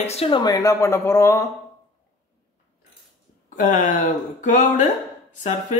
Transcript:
Next நம்ம என்ன பண்ண போகிறோம்? Curved surface.